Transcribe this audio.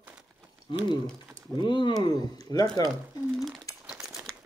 Lekker.